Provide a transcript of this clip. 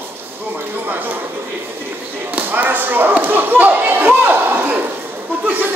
Думай, думай, думай. Хорошо. Тут, тут, тут! Тут.